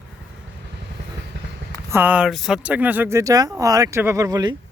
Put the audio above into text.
আর ছত্রাকনাশক যেটা, আরেকটা ব্যাপার বলি।